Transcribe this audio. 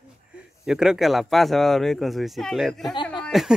Yo creo que a La Paz se va a dormir con su bicicleta.